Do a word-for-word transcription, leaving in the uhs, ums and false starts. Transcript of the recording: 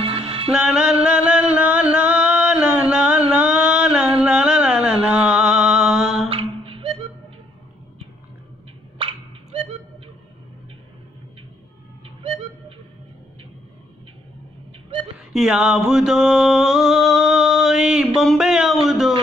ಲಾ ಲಾ ಲಾ ಲಾ ಲಾ ಲಾ ಲಾ ಲಾ ಲಾ ಲಾ ಲಾ ಲಾ ಲಾ. ಯಾವುದೋ ಈ ಬೊಂಬೆ ಯಾವುದೋ.